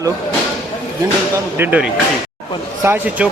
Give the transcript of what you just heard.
दिंडोरी. ठीक. 654.